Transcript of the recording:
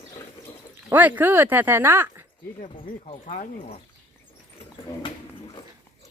โอ้ย คือแท้ๆ เนาะ ที่แต่บ่มีข้าวขายนี่หว่า